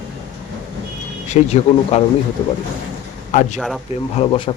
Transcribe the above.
সেই যে কোনো কারণেই হতে পারে। আর যারা প্রেম ভালোবাসা।